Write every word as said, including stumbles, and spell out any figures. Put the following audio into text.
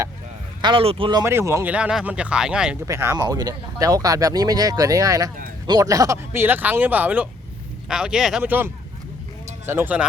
ถ้าเราหลุดทุนเราไม่ได้หวงอยู่แล้วนะ มันจะขายง่ายมันจะไปหาเหมาอยู่เนี่ย แต่โอกาสแบบนี้ไม่ใช่เกิดง่ายๆนะ หมดแล้ว ปีละครั้งหรือเปล่าไม่รู้ อ่ะโอเคท่านผู้ชม สนุกสนาน